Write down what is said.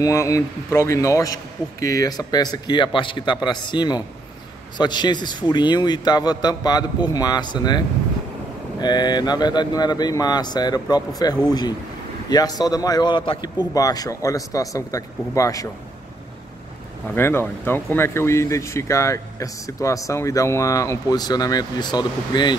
Um prognóstico, porque essa peça aqui, a parte que está para cima, ó, só tinha esses furinhos e estava tampado por massa, né? Na verdade não era bem massa, era o próprio ferrugem. E a solda maior, ela tá aqui por baixo, ó. Olha a situação que tá aqui por baixo, ó. Tá vendo, ó? Então como é que eu ia identificar essa situação e dar um posicionamento de solda para o cliente?